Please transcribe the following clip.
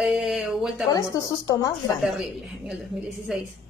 Hubo el ¿Cuál es tu susto más Fue grande? terrible en el 2016.